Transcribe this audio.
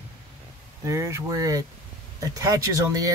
There's where it attaches on the